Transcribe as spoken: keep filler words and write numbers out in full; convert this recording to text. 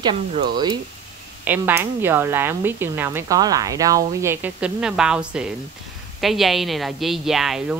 Trăm rưỡi em bán giờ là em biết chừng nào mới có lại đâu. Cái dây cái kính nó bao xịn, cái dây này là dây dài luôn.